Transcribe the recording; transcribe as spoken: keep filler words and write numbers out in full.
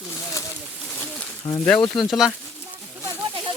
हा, द्या उचलून चला.